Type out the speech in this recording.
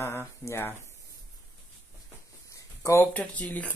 Ja. Ik hoop dat jullie.